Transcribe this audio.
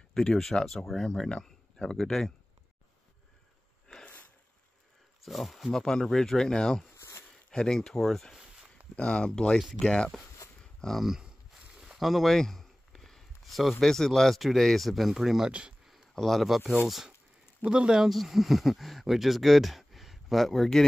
Video shots of where I am right now. Have a good day. So I'm up on the ridge right now, heading toward Blythe Gap. On the way, so it's basically the last 2 days have been pretty much a lot of uphills with little downs, which is good. But we're getting